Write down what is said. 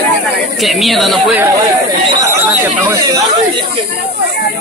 Qué mierda, no puede grabar el penal que atajó este.